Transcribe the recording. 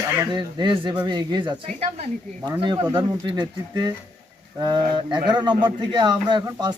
আমাদের দেশ যেভাবে এগিয়ে যাচ্ছে, মাননীয় প্রধানমন্ত্রীর নেতৃত্বে 11 নম্বর থেকে আমরা এখন 5।